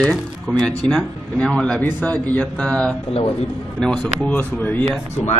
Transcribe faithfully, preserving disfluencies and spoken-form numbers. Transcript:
Comida china. Teníamos la pizza que ya está en la guatita. Tenemos su jugo, su bebida. Su